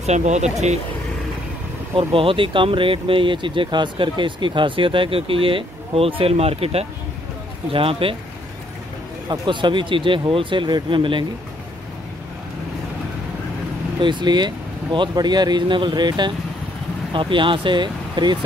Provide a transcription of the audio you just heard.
हैं बहुत अच्छी और बहुत ही कम रेट में ये चीज़ें, खास करके इसकी खासियत है क्योंकि ये होलसेल मार्केट है जहाँ पे आपको सभी चीज़ें होलसेल रेट में मिलेंगी, तो इसलिए बहुत बढ़िया रीजनेबल रेट है, आप यहाँ से ख़रीद।